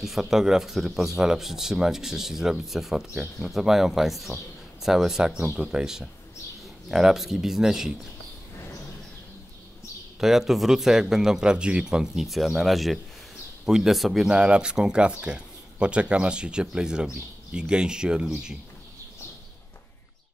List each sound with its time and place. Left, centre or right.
0.0 s speech: centre
10.2 s speech: centre
14.3 s speech: centre